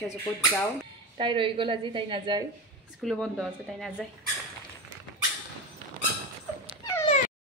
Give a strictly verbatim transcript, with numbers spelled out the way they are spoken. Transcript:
ক'ত যাওঁ। তাই ৰৈ গ'ল আজি, তাই নাযায়, স্কুলো বন্ধ আছে, তাই নাযায়।